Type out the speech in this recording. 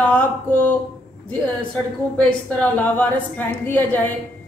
आपको सड़कों पे इस तरह लावारिस फेंक दिया जाए।